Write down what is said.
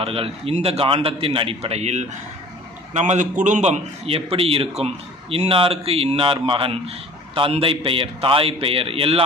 இந்த காண்டத்தின் அடிப்படையில் நமது குடும்பம் எப்படி இருக்கும், இன்னாருக்கு இன்னார் மகன், தந்தை பெயர், தாய் பெயர்.